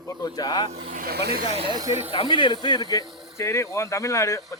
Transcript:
போட்டு வச்சா இந்த பண்ணிருக்காங்களே. சரி, தமிழ் எழுத்து இருக்கு. சரி, உன் தமிழ்நாடு இப்போ.